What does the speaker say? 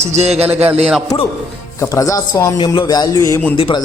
చేయగలగలేనప్పుడు ఇక ప్రజాస్వామ్యంలో వాల్యూ ఏముంది?